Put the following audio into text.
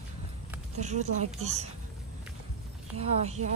The road like this. Yeah.